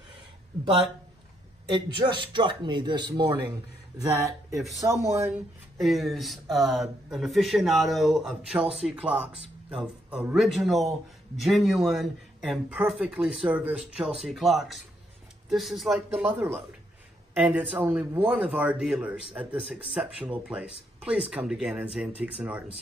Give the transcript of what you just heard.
But it just struck me this morning that if someone is an aficionado of Chelsea clocks, of original, genuine, and perfectly serviced Chelsea clocks, this is like the motherlode. And it's only one of our dealers at this exceptional place. Please come to Gannon's Antiques and Art and see.